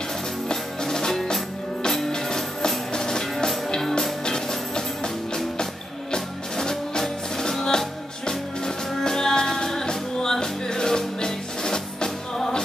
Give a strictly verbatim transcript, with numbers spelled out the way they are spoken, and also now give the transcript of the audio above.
One who makes it larger and one who makes it small.